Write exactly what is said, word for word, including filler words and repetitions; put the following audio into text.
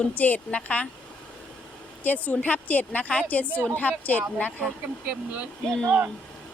เจ็ดนะคะ เจ็ดสิบทับเจ็ดนะคะเจ็ดสิบทับเจ็ดนะคะ เต็มๆเลย อืม